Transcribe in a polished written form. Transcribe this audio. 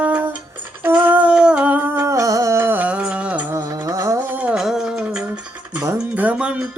ఆ, బంధమంటూ.